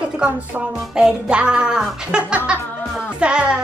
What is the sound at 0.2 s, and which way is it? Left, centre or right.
Speech, centre.